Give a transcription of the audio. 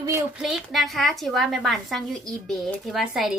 วิวพริกนะคะ ที่ว่าแม่บ้านสั่งอยู่ eBay ที่ว่าใส่ได้